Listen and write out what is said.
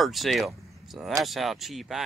Sale. So that's how cheap I